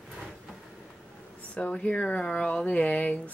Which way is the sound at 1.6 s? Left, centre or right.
Left.